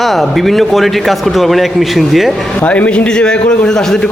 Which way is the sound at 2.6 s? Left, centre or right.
Left.